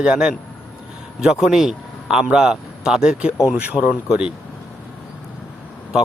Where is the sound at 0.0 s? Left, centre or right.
Centre.